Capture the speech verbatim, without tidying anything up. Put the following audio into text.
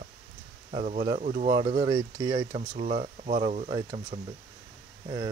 അതുപോലെ ഒരുപാട് വെറൈറ്റി ഐറ്റംസുള്ള വറവ് ഐറ്റംസ് ഉണ്ട്.